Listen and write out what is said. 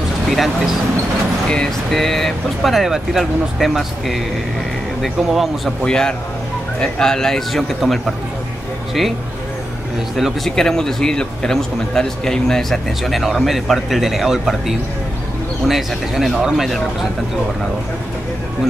Aspirantes, pues para debatir algunos temas de cómo vamos a apoyar a la decisión que tome el partido, ¿sí? Lo que sí queremos decir y lo que queremos comentar es que hay una desatención enorme de parte del delegado del partido, una desatención enorme del representante del gobernador, una